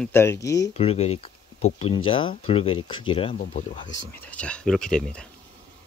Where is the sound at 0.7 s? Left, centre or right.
Left.